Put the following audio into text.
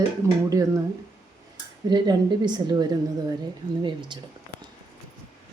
മൂടി ഒന്ന് ഒരു 2 വിസിൽ വരുന്നത് വരെ ഒന്ന് വേവിച്ചെടുക്കുക.